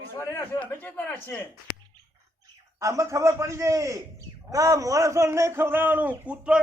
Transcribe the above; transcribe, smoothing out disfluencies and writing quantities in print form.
વિશ્વાસ નહીં રાખશો, અમે ચેતના રાખીએ. આમાં ખબર પડી ગઈ કે આ માણસો નહીં ખવડાવવાનું, કૂતરો.